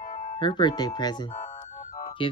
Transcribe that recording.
Her birthday present. Give.